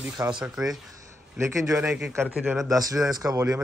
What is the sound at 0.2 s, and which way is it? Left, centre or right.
Speech, right.